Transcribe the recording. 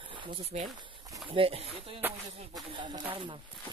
Moses Well? Hindi. Dito yung Moses Well, pupuntahan na Karma.